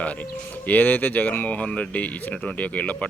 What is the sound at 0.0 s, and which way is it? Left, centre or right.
Speech, left.